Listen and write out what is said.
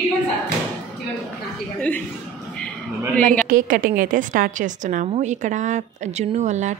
మరి cake cutting అయితే start చేస్తున్నాము. ఇక్కడ జున్ను వల్ల.